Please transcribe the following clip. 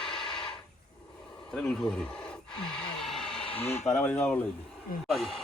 ഇത്ര ലൂസ് പോരെ? ഇനി തല വലുതാവുള്ളതില്ലേ?